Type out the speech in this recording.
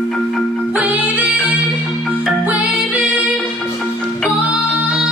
Waving, waving.